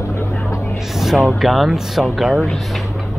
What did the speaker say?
Salgans, Salgars.